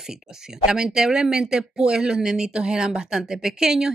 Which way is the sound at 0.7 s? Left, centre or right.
Centre.